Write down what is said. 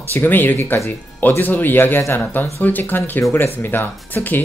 지금에 이르기까지 어디서도 이야기하지 않았던 솔직한 기록을 했습니다. 특히